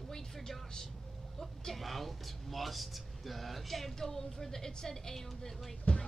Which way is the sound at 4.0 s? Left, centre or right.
Centre.